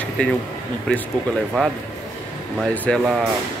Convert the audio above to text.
Que tem um preço pouco elevado, mas ela